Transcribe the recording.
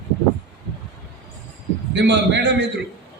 ನಿಮ್ಮ ಮೇಡಮ್ ಇದ್ರು.